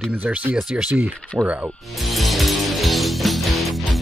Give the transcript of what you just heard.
Demons RC, SDRC, we're out.